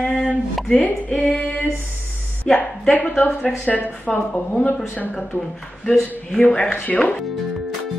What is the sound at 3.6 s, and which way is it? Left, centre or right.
A woman's voice, left.